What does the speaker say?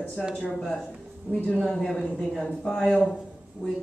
Et cetera, but we do not have anything on file, which.